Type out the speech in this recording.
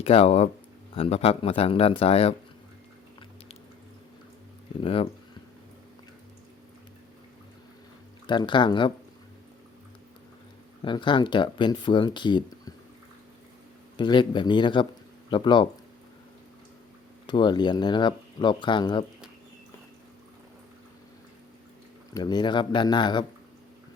9ครับหันพระพักตร์มาทางด้านซ้ายครับ เห็นไหมครับ ด้านข้างครับ ด้านข้างจะเป็นเฟืองขีด เล็กๆแบบนี้นะครับ รอบๆทั่วเหรียญเลยนะครับ รอบข้างครับ แบบนี้นะครับ ด้านหน้าครับ